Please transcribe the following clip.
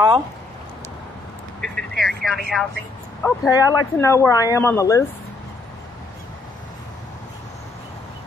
This is Tarrant County Housing. Okay, I'd like to know where I am on the list.